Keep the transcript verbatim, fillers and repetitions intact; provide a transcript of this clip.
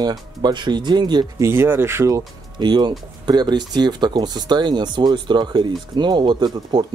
Большие деньги, и я решил ее приобрести в таком состоянии, свой страх и риск. Но вот этот порт.